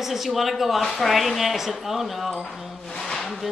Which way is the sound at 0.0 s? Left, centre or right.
Centre.